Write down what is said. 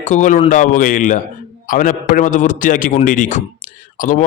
ഉണ്ടാവുകയില്ല. അവനെപ്പോഴും അത് വൃത്തിയാക്കിക്കൊണ്ടിരിക്കും. അതുപോലെ.